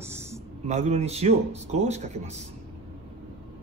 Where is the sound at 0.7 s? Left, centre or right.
Right.